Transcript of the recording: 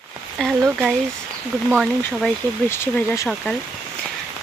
Hello guys, good morning সবাইকে। বৃষ্টি ভেজা সকাল।